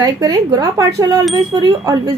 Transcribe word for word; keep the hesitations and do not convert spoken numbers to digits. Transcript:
करें। Guru Pathshala always for you, always.